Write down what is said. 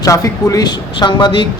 Traffic police, সাংবাদিক।